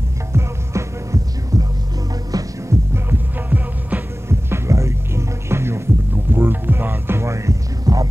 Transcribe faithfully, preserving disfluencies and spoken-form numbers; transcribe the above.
Like Kiki, I'm finna work my grain. I'm